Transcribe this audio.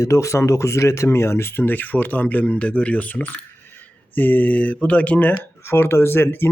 99 üretimi yani üstündeki Ford amblemini de görüyorsunuz. Bu da yine Ford'a özel.